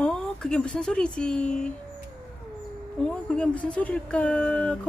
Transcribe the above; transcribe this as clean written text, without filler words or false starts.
그게 무슨 소리지? 그게 무슨 소릴까?